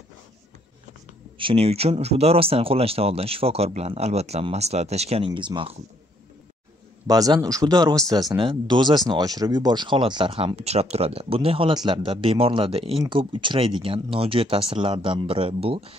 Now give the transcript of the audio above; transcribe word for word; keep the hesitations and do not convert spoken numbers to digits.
Shuning uchun ushbu dori vositasini qo'llashdan oldin shifokor bilan albatta maslahatlashganingiz ma'qul. Ba'zan ushbu dori vositasini dozasini oshirib yuborish holatlari ham uchrab turadi. Bunday holatlarda bemorlarda eng ko'p uchraydigan nojo'ya ta'sirlardan biri bu.